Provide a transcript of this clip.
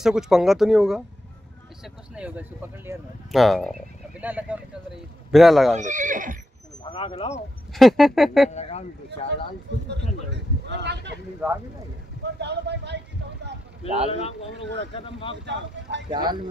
इससे कुछ पंगा तो नहीं होगा? इससे कुछ नहीं होगा, इसको पकड़ लिया ना। हाँ, बिना लगाम चल रही है। बिना लगाम के। भगा के लाओ। लगाम के चालान खुद चल रही। भाग रही। चाल।